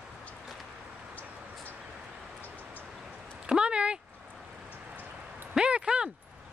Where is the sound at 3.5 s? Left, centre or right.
Centre.